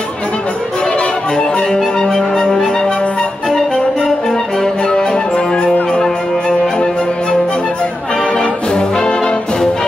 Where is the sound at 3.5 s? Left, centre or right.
Centre.